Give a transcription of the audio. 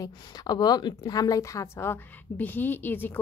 अब हामीलाई थाहा छ, भी इज.